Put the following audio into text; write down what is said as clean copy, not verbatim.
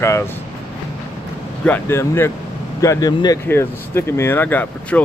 Guys, goddamn neck hairs are sticking me, and I got petroleum.